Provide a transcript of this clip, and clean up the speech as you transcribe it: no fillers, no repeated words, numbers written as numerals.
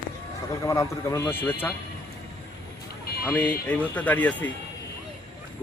সকলকে আমার আন্তরিক অভিনন্দন, শুভেচ্ছা। আমি এই মুহূর্তে দাঁড়িয়ে আছি।